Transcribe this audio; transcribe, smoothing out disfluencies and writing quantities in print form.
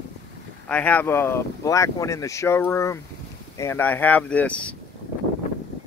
I have a black one in the showroom, and I have this.